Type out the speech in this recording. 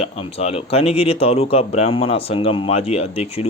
అంశాలు. కనిగిరి తాలూకా బ్రాహ్మణ సంఘం మాజీ అధ్యక్షులు.